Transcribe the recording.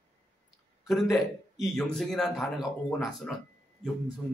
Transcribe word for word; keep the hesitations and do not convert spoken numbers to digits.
그런데 이 영성이라는 단어가 오고 나서는 영성.